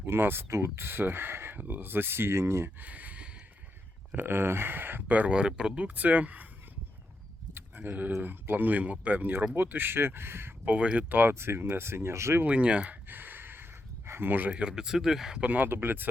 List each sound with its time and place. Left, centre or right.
0.0 s speech: right
1.5 s speech: right
2.8 s a sound: right
4.1 s speech: right
5.3 s speech: centre
5.8 s speech: right
7.5 s sheep: right
8.2 s speech: right
11.1 s speech: right
11.3 s speech: right
12.5 s speech: right
13.1 s a sound: right
14.5 s speech: centre
15.4 s speech: right